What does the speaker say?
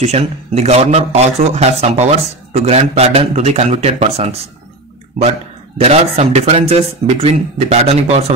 The governor also has some powers to grant pardon to the convicted persons. But there are some differences between the pardoning powers of